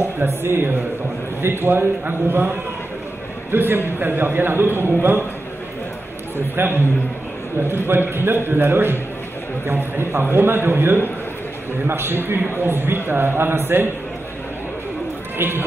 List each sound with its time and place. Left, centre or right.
0.2 s a man's voice: right
3.5 s a man's voice: right
6.3 s a man's voice: right
15.3 s speech: right